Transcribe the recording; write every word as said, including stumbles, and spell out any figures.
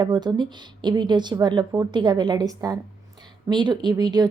ఈ వీడియో చివరిలో పూర్తిగా వెల్లడిస్తాను. మీరు ఈ వీడియో.